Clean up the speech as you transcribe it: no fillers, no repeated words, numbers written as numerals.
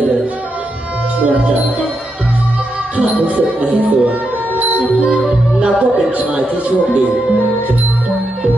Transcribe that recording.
เลย นวลจันทร์ ข้าขุนศึกมเหศวร นับว่าเป็นชายที่โชคดี